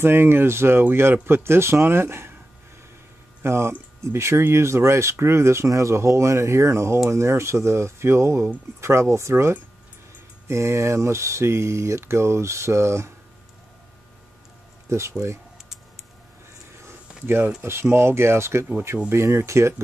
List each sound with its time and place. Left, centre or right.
0.0 s speech: right
3.4 s speech: right
14.9 s speech: right
17.6 s speech: right